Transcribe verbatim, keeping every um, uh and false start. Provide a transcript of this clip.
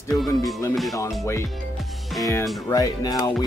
Still gonna be limited on weight, and right now we